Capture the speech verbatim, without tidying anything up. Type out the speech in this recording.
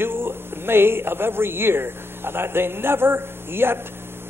May of every year. And I, they never yet